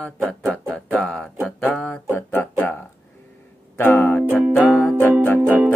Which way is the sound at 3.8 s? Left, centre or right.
Left.